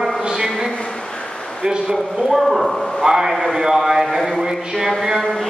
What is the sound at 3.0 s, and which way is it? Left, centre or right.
Speech, centre.